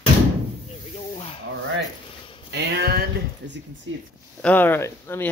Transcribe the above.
There we go. All right. And as you can see, it's... All right, let me